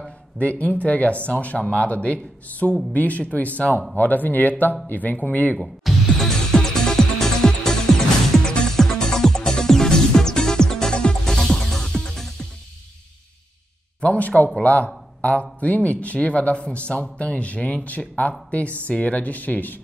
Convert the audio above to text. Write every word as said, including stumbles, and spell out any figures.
de integração chamada de substituição. Roda a vinheta e vem comigo. Vamos calcular a primitiva da função tangente à terceira de x.